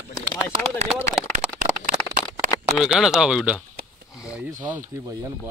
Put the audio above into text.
भाई साहब, धन्यवाद भाई। तुम्हें कहना चाहो भाई उडा? भाई, शांति भाई।